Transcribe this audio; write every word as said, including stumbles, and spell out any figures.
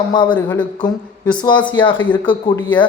அம்மா அவர்களுக்கும் விசுவாசியாக இருக்கக்கூடிய.